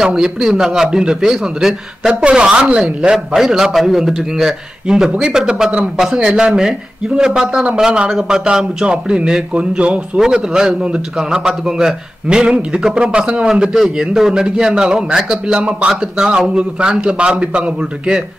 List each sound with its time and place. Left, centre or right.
0.0 s a man's voice: centre
8.1 s a man's voice: centre
8.5 s a man's voice: centre